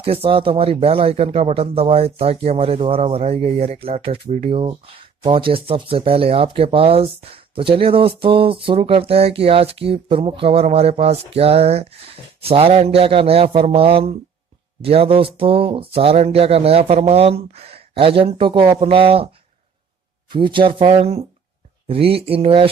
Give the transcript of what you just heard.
के साथ हमारी बेल आइकन का बटन दबाएं ताकि हमारे द्वारा बनाई गई हर एक लेटेस्ट वीडियो पहुंचे सबसे पहले आपके पास। तो चलिए दोस्तों, शुरू करते हैं कि आज की प्रमुख खबर हमारे पास क्या है। सहारा इंडिया का नया फरमान। जी हाँ दोस्तों, सहारा इंडिया का नया फरमान, एजेंटों को अपना फ्यूचर फंड री इन्वेस्ट।